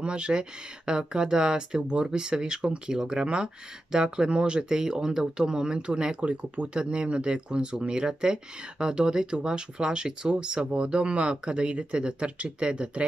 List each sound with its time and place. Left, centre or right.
0.0 s speech: right
1.8 s speech: right
2.0 s speech: right
6.2 s speech: right
6.7 s speech: right